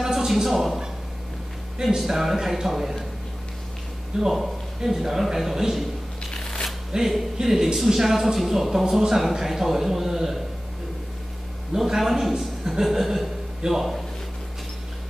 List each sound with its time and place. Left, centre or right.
0.0 s a man's voice: centre
2.0 s speech: centre
4.2 s speech: centre
6.3 s shuffling cards: centre
6.9 s speech: centre
11.7 s a man's voice: centre